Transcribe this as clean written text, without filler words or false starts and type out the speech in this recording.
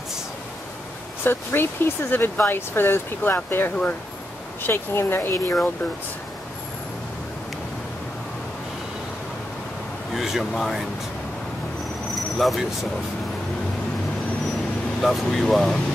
So 3 pieces of advice for those people out there who are shaking in their 80-year-old boots. Use your mind. Love yourself. Love who you are.